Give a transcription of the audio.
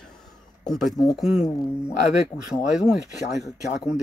Complètement cons, ou avec ou sans raison, et qui racontent.